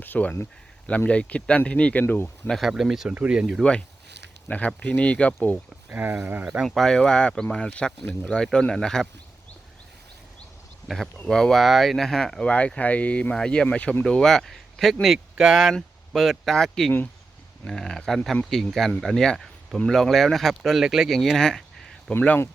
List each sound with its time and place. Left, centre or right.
0.0 s speech: left
2.5 s speech: centre
3.6 s speech: centre
5.9 s speech: right
6.7 s speech: centre
10.8 s speech: centre